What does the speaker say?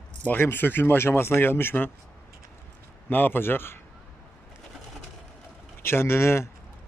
Bakayım sökülme aşamasına gelmiş mi? Ne yapacak? Kendini.